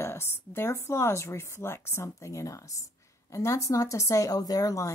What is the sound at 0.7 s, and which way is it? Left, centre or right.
A woman's voice, left.